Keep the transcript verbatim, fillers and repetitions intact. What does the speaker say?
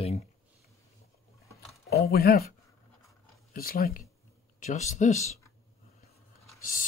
All we have is like just this.